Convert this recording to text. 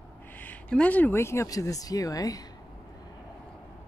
Imagine waking up to this view, eh?